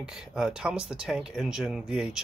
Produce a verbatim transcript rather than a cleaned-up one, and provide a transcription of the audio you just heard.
Uh, Thomas the Tank Engine V H